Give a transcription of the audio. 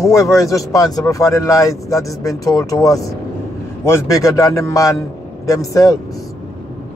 Whoever is responsible for the lies that has been told to us was bigger than the man themselves.